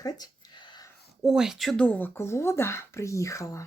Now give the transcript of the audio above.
Ой, чудова колода приїхала.